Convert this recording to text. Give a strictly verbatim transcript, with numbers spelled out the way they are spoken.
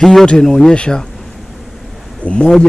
Hii yote inaonyesha umoja.